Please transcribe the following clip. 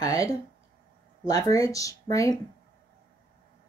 Leverage, right?